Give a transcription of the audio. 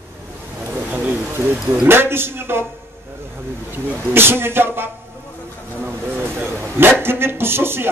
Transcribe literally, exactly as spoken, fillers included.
Mais di suñu doom, di suñu jarbaat, nekk nit ku social.